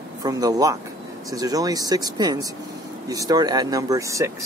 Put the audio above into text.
From the lock. Since there's only 6 pins, you start at number 6.